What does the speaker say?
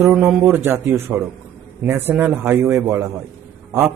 17 নম্বর জাতীয় সড়ক, national highway বলা হয়। আপ।